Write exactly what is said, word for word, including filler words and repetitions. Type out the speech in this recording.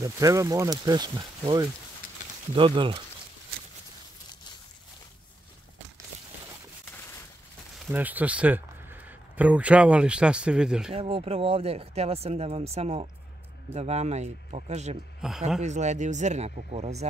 Da pevamo one pesme, oj, dodala. Nešto ste proučavali, šta ste videli? Evo upravo ovde, htela sam da vam samo, da vama i pokažem Aha. kako izgledaju zrna kukuruza.